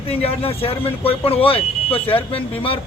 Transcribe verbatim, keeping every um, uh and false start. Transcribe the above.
યાર્ડના ચેરમેન કોઈ પણ હોય તો ચેરમેન બીમાર.